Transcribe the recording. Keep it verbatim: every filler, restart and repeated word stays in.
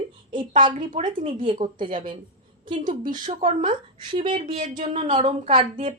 এই পাগড়ি পরে তিনি বিয়ে করতে যাবেন। কিন্তু বিশ্বকর্মা শিবের বিয়ের জন্য নরম কাঠ দিয়ে।